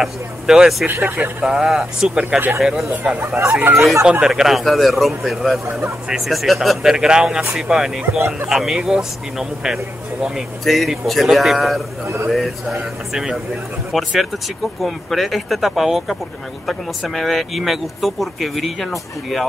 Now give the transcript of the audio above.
Debo decirte que está súper callejero el local, está así underground. Está de rompe y rasga, ¿no? Sí, está underground así para venir con amigos y no mujeres, solo amigos. Sí, tipo, chelear, hamburguesa. Así mismo. Por cierto, chicos, compré este tapaboca porque me gusta cómo se me ve y me gustó porque brilla en la oscuridad.